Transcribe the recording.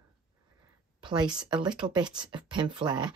Place a little bit of Pinflair.